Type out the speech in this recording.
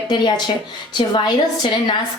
Bacteria છે, જે virus છે, એને નાશ.